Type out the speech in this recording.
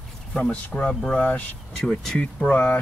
From a scrub brush to a toothbrush.